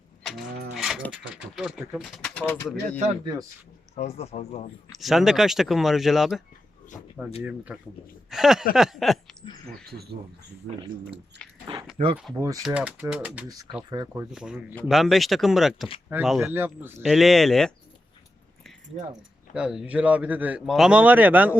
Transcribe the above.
Ha, 4 takım. 4 takım fazla bile geliyor. Yeter diyorsun. Fazla fazla abi. Sende kaç takım var Yücel abi? Hadi 20 takım var. 30'lu oldu. Yok bu şey yaptı. Biz kafaya koyduk onu güzel. Ben 5 takım bıraktım. Vallahi. Ha, güzel yapmışsın. Eleye eleye. Ya. Yani Yücel abide de malzeme Ama var ya ben